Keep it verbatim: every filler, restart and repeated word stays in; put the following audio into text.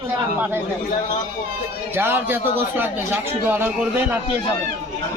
পাঠাই দেন। যার যত গোছ লাগবে, যার শুধু অর্ডার করবেন আর পেয়ে যাবেন।